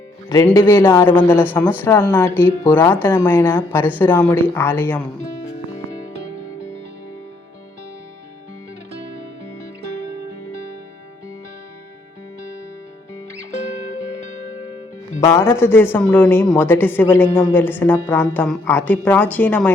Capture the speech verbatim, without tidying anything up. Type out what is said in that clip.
రెండు వేల ఆరు వందల సంవత్సరాల నాటి పురాతనమైన పరశురాముడి ఆలయం. భారతదేశంలోని మొదటి శివలింగం వెలిసిన ప్రాంతం, అతి ప్రాచీనమైన.